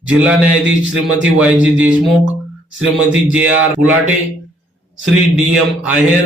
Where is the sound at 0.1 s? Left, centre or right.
Centre.